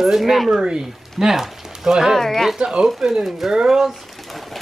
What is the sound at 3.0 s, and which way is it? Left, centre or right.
Speech, centre.